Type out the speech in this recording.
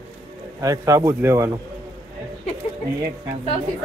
આ એક સાબુ જ લેવાનો. એક.